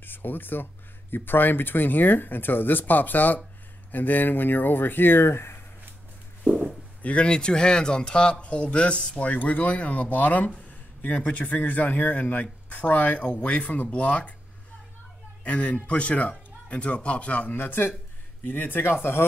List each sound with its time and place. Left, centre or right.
0.0 s speech: left
7.0 s speech: left
7.2 s speech: left
10.7 s a sound: left
11.2 s speech: left
15.4 s speech: left
17.6 s speech: left